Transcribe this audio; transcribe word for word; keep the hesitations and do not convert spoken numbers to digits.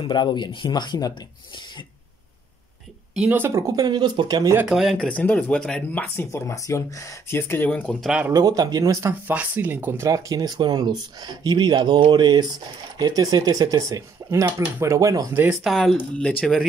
Sembrado bien, imagínate. Y no se preocupen, amigos, porque a medida que vayan creciendo les voy a traer más información si es que llego a encontrar. Luego también no es tan fácil encontrar quiénes fueron los hibridadores, etcétera, etcétera, etcétera. Una, pero bueno, de esta Echeveria.